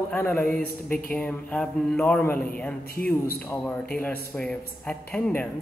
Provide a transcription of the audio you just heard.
Analysts became abnormally enthused over Taylor Swift's attendance.